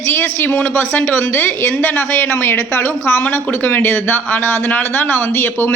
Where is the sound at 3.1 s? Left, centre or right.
Left.